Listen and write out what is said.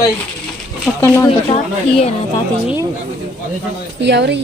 ఒక్కనే. ఇయేనా తాతయ్య? ఎవరు?